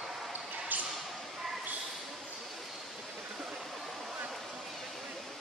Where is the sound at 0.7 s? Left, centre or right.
Right.